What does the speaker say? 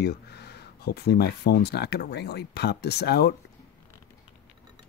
You. Hopefully my phone's not going to ring. Let me pop this out.